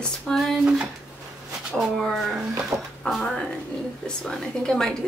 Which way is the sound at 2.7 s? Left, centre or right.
Right.